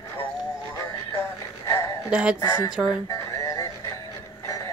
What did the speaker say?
The head is turn.